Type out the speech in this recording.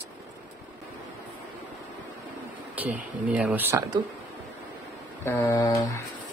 Okey, ini yang rosak tu.